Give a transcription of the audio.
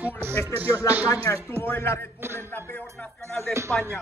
Este tío es la caña, estuvo en la Red Bull, en la peor nacional de España.